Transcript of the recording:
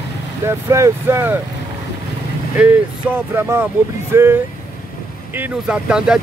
Les frères et sœurs et sont vraiment mobilisés. Ils nous attendaient.